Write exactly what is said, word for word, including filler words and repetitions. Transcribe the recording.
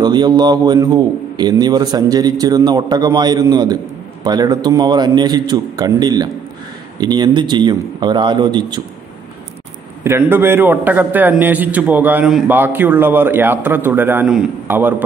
റളിയല്ലാഹു അൻഹു എന്നിവർ സഞ്ചരിച്ചിരുന്ന ഒട്ടകമായിരുന്നു അത്. പലയിടത്തും അവർ അന്വേഷിച്ചു, കണ്ടില്ല. ഇനി എന്തു ചെയ്യും? അവർ ആലോചിച്ചു. രണ്ടുപേരും ഒട്ടകത്തെ അന്വേഷിച്ചു പോകാനും ബാക്കിയുള്ളവർ യാത്ര തുടരാനും അവർ.